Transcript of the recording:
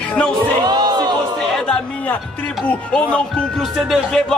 Não sei se você é da minha tribo ou não cumpre o CDV.